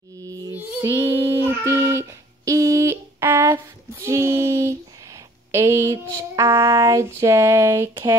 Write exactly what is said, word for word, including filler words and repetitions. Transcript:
B C D E F G H I J K.